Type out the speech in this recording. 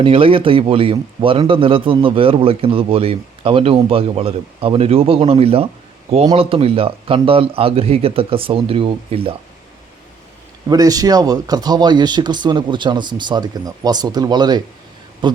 അവൻ ഇളയ തൈ പോലെയും വരണ്ട നിലത്തുനിന്ന് വേർ മുളയ്ക്കുന്നത് പോലെയും അവന്റെ മുമ്പാകെ വളരും. അവന് രൂപഗുണമില്ല, കോമളത്വമില്ല, കണ്ടാൽ ആഗ്രഹിക്കത്തക്ക സൗന്ദര്യവും ഇല്ല. ഇവിടെ യെശയ്യാവ് കർത്താവായ യേശുക്രിസ്തുവിനെ കുറിച്ചാണ് സംസാരിക്കുന്നത്. വാസ്തവത്തിൽ വളരെ